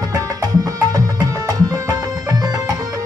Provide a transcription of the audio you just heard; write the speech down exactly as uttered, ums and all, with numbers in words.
(no speech)